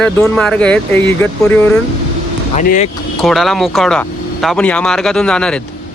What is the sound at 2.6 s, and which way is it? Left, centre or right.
Speech, left.